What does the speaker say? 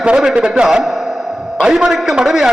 பெற வேண்டும் என்றால் ஐவருக்கு மனைவியாக.